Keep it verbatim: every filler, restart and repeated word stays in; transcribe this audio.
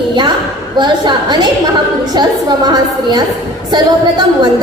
या व अशा अनेक महापुरुषास व महास्त्रियास सर्वप्रथम वंदन.